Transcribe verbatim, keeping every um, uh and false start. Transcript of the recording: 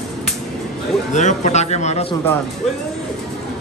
देखो पटाखे मारा सुल्तान।